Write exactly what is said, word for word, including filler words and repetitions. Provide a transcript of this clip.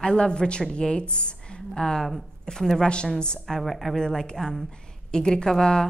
I love Richard Yates. Mm-hmm. Um, from the Russians, I, re- I really like um, Igrikova.